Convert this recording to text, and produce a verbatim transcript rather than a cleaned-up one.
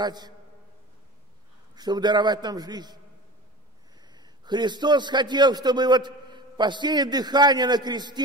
Чтобы даровать нам жизнь. Христос хотел, чтобы вот последнее дыхание на кресте.